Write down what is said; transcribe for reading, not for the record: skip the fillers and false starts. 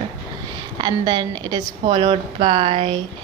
And then it is followed by